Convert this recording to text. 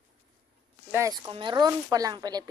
Guys, kung meron palang Pilipino.